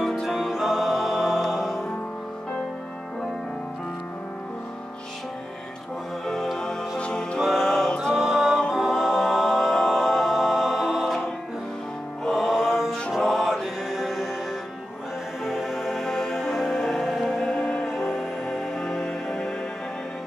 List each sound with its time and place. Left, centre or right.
0.0 s music: centre
6.2 s music: centre
7.0 s music: centre
7.3 s music: centre
8.7 s a capella: centre
12.3 s music: centre
13.2 s mantra: centre
15.4 s music: centre